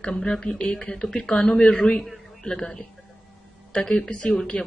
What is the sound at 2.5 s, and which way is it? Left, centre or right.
Speech, centre.